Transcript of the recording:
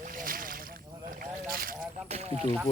একটু।